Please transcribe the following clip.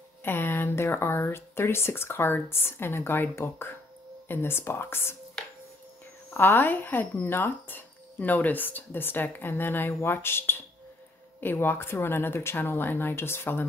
And there are 36 cards and a guidebook in this box. I had not noticed this deck, and then I watched a walkthrough on another channel and I just fell in